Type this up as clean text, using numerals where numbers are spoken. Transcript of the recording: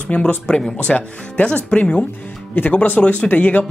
Miembros premium. O sea, te haces premium y te compras solo esto y te llega.